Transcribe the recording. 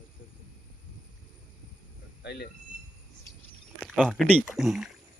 ആ, കിട്ടി.